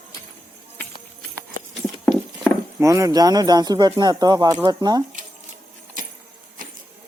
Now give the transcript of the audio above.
మోను జాను డాన్సులు పెట్టినా ఎట్టవా, పాటలు పెట్టినా?